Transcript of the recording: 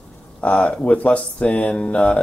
With less than